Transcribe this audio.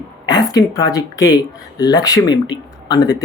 యాస్కిన్ project కే లక్ష్యం ఏమిటి అన్నది.